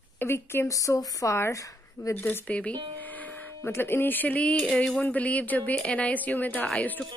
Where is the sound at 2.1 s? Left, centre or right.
Left.